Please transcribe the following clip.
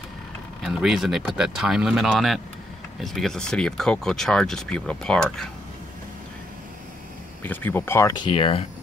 And the reason they put that time limit on it is because the city of Cocoa charges people to park. Because people park here.